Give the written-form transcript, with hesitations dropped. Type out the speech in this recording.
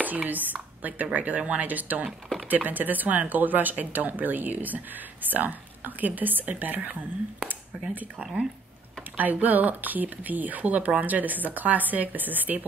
Use like the regular one. I just don't dip into this one, and Gold Rush I don't really use. So I'll give this a better home. We're gonna declutter. I will keep the Hoola bronzer. This is a classic. This is a staple.